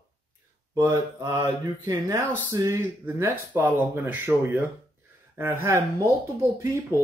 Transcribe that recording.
But you can now see the next bottle I'm going to show you. And I've had multiple people.